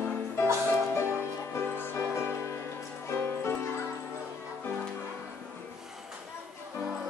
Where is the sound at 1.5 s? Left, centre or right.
Left.